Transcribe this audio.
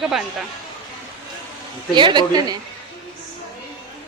ಬಾ ಅಂತ ಹೇಳ್ಬೇಕು ತಾನೆ.